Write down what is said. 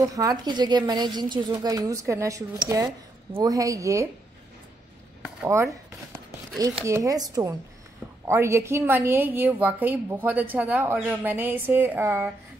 तो हाथ की जगह मैंने जिन चीज़ों का यूज़ करना शुरू किया है वो है ये, और एक ये है स्टोन। और यकीन मानिए ये वाकई बहुत अच्छा था और मैंने इसे